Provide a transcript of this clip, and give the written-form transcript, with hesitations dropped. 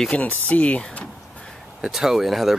You can see the toe in how they're